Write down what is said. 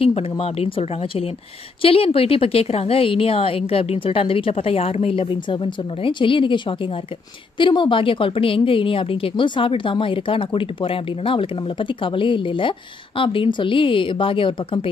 பண்ணுங்கம்மா அப்படின்னு சொல்கிறாங்க செழியன். செழியன் போயிட்டு இப்போ கேட்குறாங்க இனியா எங்கே அப்படின்னு சொல்லிட்டு. அந்த வீட்டில் பார்த்தா யாருமே இல்லை அப்படின்னு சர்வன் சொன்ன உடனே செழியனுக்கே ஷாக்கிங்காக இருக்குது. திரும்ப பாக்யா கால் பண்ணி எங்கே இனியா அப்படின்னு கேட்கும்போது சாப்பிட்டுட்டு தாமா இருக்கா, நான் கூட்டிகிட்டு போகிறேன் அப்படின்னா அவளுக்கு நம்மளை பற்றி கவலையே இல்லை அப்படின்னு சொல்லி பாக்யா ஒரு பக்கம்.